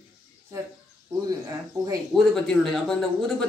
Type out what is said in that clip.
Sir புகை. ஊதுபத்தியினுடைய. அப்போ அந்த ஊதுபத்தி.